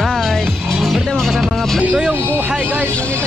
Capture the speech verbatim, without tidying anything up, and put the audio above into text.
Right. Pwede mga kasama nga. Ito yung buhay guys. Nakita.